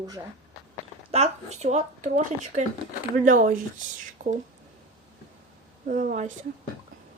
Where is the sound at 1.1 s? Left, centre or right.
Right.